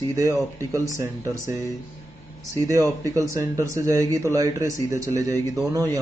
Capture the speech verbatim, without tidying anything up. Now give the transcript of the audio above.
सीधे optical centre से, सीधे ऑप्टिकल सेंटर से जाएगी तो लाइट रे सीधे चले जाएगी। दोनों।